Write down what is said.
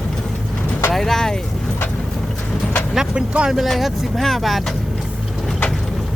รายได้ นับเป็นก้อนไปเลยครับ 15 บาท